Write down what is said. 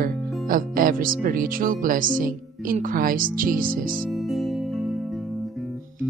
Of every spiritual blessing in Christ Jesus.